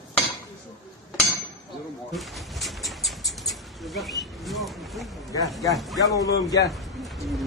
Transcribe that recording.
Gel gel gel oğlum gel.